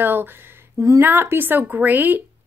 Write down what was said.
Not be so great.